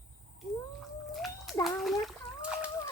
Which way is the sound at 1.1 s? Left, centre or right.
Centre.